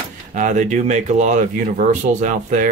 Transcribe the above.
They do make a lot of universals out there.